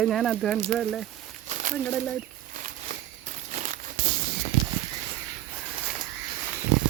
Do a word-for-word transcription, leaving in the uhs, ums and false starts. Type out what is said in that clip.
ഞാൻ അധ്വാനിച്ചതല്ലേ, സങ്കടമില്ലായിരിക്കും.